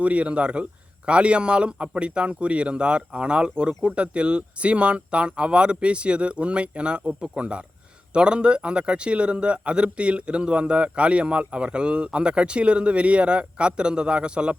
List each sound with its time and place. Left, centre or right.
0.0 s speech: right